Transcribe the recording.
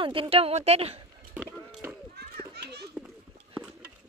Tin trong ô tết.